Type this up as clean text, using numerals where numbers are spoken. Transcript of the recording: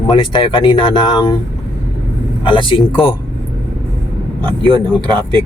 Umalis tayo kanina ng alas 5. At yun, ang traffic.